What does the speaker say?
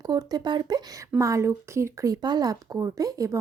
করতে পারবে, মা লক্ষ্মীর কৃপা লাভ করবে এবং।